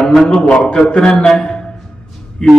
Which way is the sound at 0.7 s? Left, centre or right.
Left.